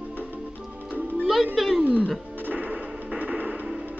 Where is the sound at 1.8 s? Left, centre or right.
Right.